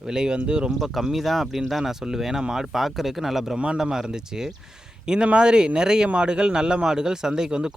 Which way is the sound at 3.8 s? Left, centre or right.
Centre.